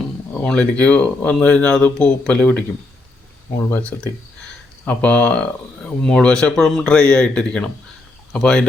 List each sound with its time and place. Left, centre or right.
0.4 s speech: centre
3.7 s speech: centre